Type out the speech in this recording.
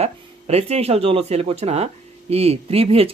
Residential జోన్లో సేల్కి వచ్చిన ఈ 3 BHK.